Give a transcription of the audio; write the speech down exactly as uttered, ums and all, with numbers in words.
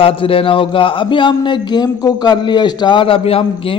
साथ ही रहना होगा। अभी हमने गेम को कर लिया स्टार्ट। अभी हम गेम।